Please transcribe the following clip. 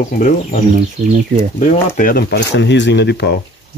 Com breu? Mas não sei nem o que é. Breu é uma pedra, parecendo resina de pau.